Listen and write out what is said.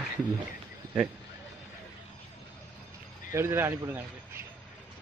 எழுதுல அனுப்பிவிடுங்க எனக்கு.